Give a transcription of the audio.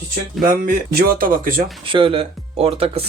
için ben bir civata bakacağım. Şöyle orta kısım.